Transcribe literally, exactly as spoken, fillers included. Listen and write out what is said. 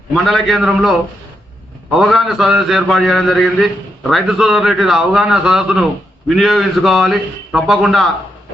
మండల కేంద్రంలో అవగాహన సదస్సు ఏర్పాటు చేయడం జరిగింది. రైతు సోదరులు అవగాహన సదస్సును వినియోగించుకోవాలి తప్పకుండా.